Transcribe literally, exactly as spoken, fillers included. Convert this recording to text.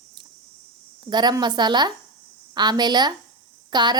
ಗರಂ ಮಸಾಲ, ಆಮೇಲೆ ಖಾರ.